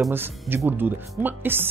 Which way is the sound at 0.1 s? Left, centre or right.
Right.